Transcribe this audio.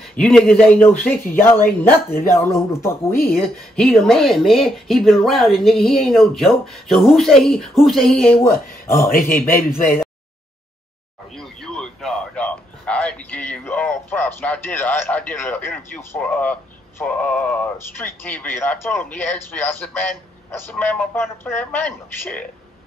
You niggas ain't no sixes. Y'all ain't nothing if y'all don't know who the fuck we is. He the man, man. He been around this nigga. He ain't no joke. So who say he ain't what? Oh, they say Babyface. No. I had to give you all props, and I did. I did an interview for Street TV, and I told him, he asked me, I said, man, my partner Perry Manuel, shit.